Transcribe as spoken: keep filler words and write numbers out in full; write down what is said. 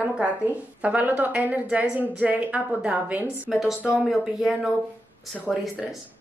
Κάνω κάτι. Θα βάλω το Energizing Gel από Davines. Με το στόμιο πηγαίνω σε χωρίστρες.